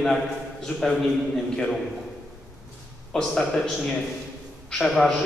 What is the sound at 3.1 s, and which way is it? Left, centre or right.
A man's voice, centre.